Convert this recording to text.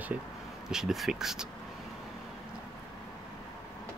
This shit is fixed.